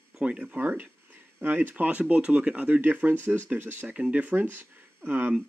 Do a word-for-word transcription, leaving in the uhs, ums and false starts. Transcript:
point apart. Uh, it's possible to look at other differences. There's a second difference. Um,